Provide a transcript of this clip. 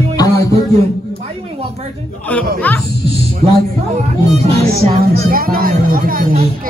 All right, thank you. Why you ain't walk virgin? Like The sounds of fire.